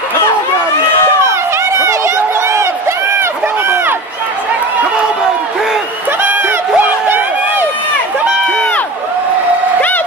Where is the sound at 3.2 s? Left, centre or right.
Right.